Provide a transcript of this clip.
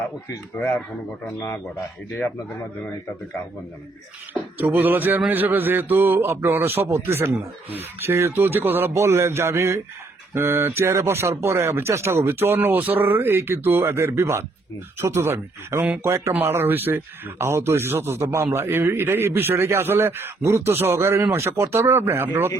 উত্তেজিত হয়ে আর কোনো ঘটনা না ঘটায়, এটাই আপনাদের মাধ্যমে আমি তাদেরকে আহ্বান জানাচ্ছি। তো উপজেলা চেয়ারম্যান হিসেবে যেহেতু আপনি ওরা শপথ দিচ্ছেন না, সেহেতু যে কথাটা বললেন যে আমি চেয়ারে বসার পরে আমি চেষ্টা করবো, 54 বছরের এই কিন্তু এদের বিবাদ সত্যতামি এবং কয়েকটা মার্ডার হয়েছে, আহত হয়েছে, শত শত মামলা, এই বিষয়টা কি আসলে গুরুত্ব সহকারে মীমাংসা করতে পারবেন আপনি? আপনার?